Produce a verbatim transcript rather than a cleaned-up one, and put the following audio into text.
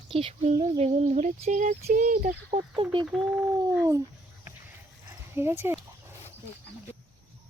কি সুন্দর বেগুন ধরেছে গাছে, দেখো কত বেগুন, ঠিক আছে।